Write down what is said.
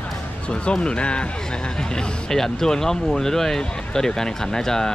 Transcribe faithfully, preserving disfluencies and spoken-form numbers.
สวนส้มหนูนานะฮะ ขยันทวนข้อมูลแล้วด้วย ก็เดี๋ยวการแข่งขันน่าจะ